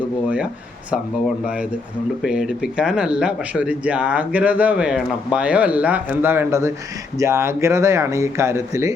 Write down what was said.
പോയ സംഭവം ഉണ്ടായത്. അതുകൊണ്ട് പേടിപ്പിക്കാനല്ല, പക്ഷെ ഒരു ജാഗ്രത വേണം. ഭയമല്ല, എന്താ വേണ്ടത്? ജാഗ്രതയാണ് ഈ കാര്യത്തിൽ.